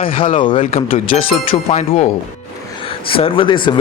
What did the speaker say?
Hi, hello, welcome to Jesu 2.0. சர்வதேச.